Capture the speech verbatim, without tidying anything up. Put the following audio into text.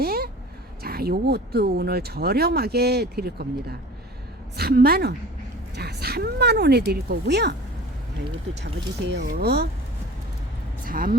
자, 요것도 오늘 저렴하게 드릴 겁니다. 삼만 원. 자, 삼만 원에 드릴 거고요. 자, 이것도 잡아주세요. 삼만.